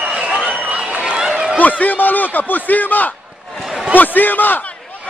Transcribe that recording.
Por cima, Luca, por cima! Por cima!